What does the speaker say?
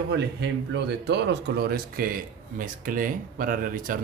Dejo el ejemplo de todos los colores que mezclé para realizar.